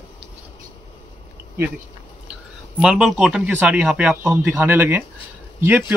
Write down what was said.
ये देखिए मलमल कॉटन की साड़ी यहाँ पे आपको हम दिखाने लगे हैं। ये।